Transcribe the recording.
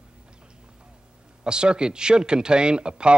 A circuit should contain a power